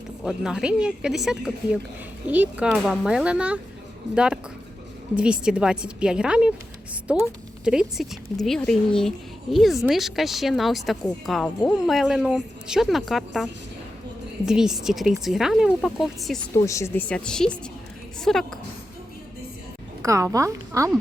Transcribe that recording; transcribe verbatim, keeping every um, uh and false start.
одна гривня п'ятдесят копійок. І кава мелена Dark двісті двадцять п'ять грамів сто тридцять дві гривні. І знижка ще на ось таку каву мелену чорна карта двісті тридцять грамів в упаковці сто шістдесят шість сорок. Кава.